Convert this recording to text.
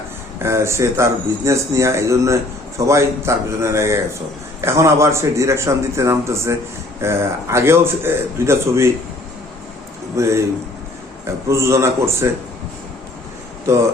সে তার বিজনেস নিয়ে, এই জন্য সবাই তার পেছনে লেগে গেছে। এখন আবার সে ডিরেকশন দিতে নামতেছে। আগেও দুইটা ছবি প্রযোজনা করছে। তো।